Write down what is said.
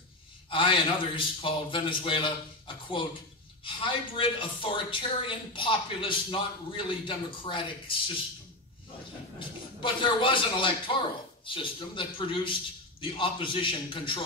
I and others called Venezuela a, quote, hybrid authoritarian populist, not really democratic system. But there was an electoral system that produced the opposition control.